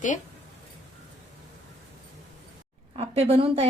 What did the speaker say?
आप्पे बनवून तयार.